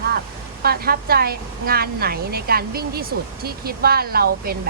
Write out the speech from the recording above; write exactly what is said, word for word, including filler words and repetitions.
ภาพประทับใจงานไหนในการวิ่งที่สุดที่คิดว่าเราเป็นแบบ